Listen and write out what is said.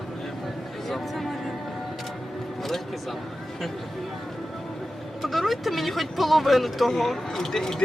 Як це може? Легкий замок. Подаруйте мені хоч половину того. Іде.